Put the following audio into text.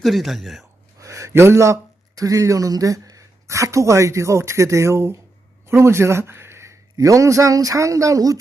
댓글이 달려요. 연락 드리려는데 카톡 아이디가 어떻게 돼요? 그러면 제가 영상 상단.